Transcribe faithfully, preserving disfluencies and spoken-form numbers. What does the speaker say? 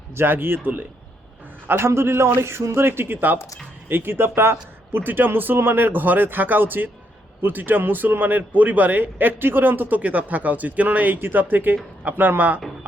জাগিয়ে তোলে। আলহামদুলিল্লাহ, অনেক সুন্দর একটি কিতাব। এই কিতাবটা প্রতিটা মুসলমানের ঘরে থাকা উচিত, প্রতিটা মুসলমানের পরিবারে একটি করে অন্তত কিতাব থাকা উচিত। কেননা এই কিতাব থেকে আপনার মা।